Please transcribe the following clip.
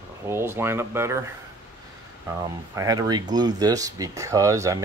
The holes line up better. I had to reglue this because I